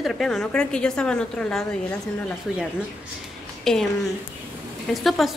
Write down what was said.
Trapeando, no crean que yo estaba en otro lado y él haciendo las suyas, ¿no? Esto pasó.